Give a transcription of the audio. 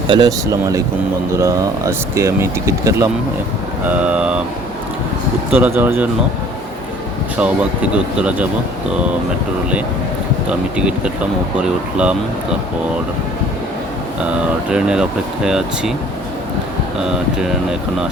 Hello, আসসালামু আলাইকুম বন্ধুরা। আজকে আমি টিকিট কাটলাম উত্তরা যাওয়ার জন্য। শাহবাগ থেকে উত্তরা যাব, তো মেট্রো রেলে। তো আমি টিকিট কাটলাম, উপরে উঠলাম, তারপর ট্রেনের অপেক্ষায় আছি। ট্রেন এখনও।